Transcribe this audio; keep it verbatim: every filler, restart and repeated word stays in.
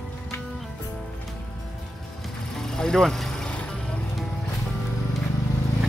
How you doing?